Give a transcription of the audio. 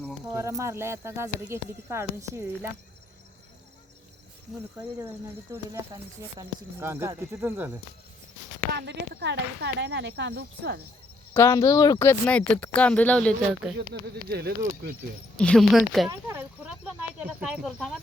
फवारा मारलाय, आता गाजर घेतली ती काढून शिळीला. मुलका नडी तोडीला एकांदिवशी एकांदिवशी नेली काढून. कांदे किती टन झाले? कांदा बी आता काढायला आलाय, कांदा उपसू आता. कांदा ओळखत नाही तर कांदा लावले तर काय? येत नाही तर ते झेलेच ओळखू येतोय. मग काय? काय करायचं, खुरापलं नाही त्याला, काय करू थांबा.